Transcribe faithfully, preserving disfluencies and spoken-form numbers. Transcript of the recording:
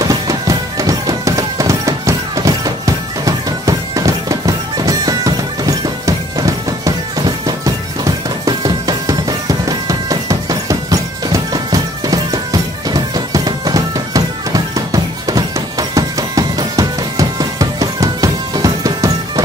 (no speech)